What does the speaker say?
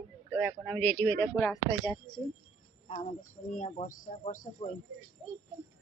তো এখন আমি রেডি হয়ে দেখো রাস্তায় যাচ্ছি। আর আমাদের সোনিয়া, বর্ষা, বর্ষা কই?